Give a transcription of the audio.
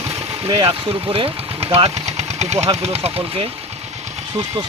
100-র উপরে গাছ উপহার দিল সকলকে। সুস্থ।